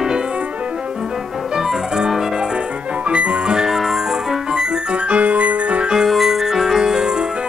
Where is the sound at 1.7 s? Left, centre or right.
Centre.